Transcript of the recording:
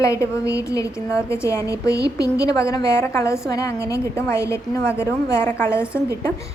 ആയിട്ട് ഇപ്പോൾ വീട്ടിലിരിക്കുന്നവർക്ക് ചെയ്യാൻ ഇപ്പോൾ ഈ പിങ്കിന് പകരം വേറെ കളേഴ്സ് വേണമെങ്കിൽ അങ്ങനെയും കിട്ടും, വയലറ്റിന് പകരവും വേറെ കളേഴ്സും കിട്ടും.